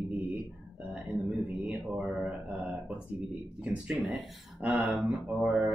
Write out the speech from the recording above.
DVD in the movie, or what's DVD? You can stream it, or.